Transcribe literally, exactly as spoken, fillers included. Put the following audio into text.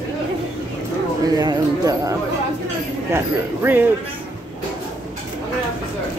And uh, got your ribs.